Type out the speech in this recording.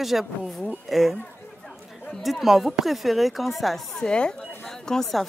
Que j'ai pour vous est, dites-moi, vous préférez quand ça serre, quand ça